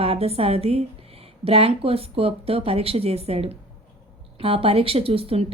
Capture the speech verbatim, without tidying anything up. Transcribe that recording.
Parthasarathi bronchoscope తో పరీక్ష చేశాడు. ఆ పరీక్ష చూస్తుంటే.